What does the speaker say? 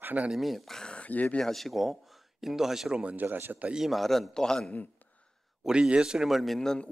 하나님이 다 예비하시고 인도하시러 먼저 가셨다. 이 말은 또한 우리 예수님을 믿는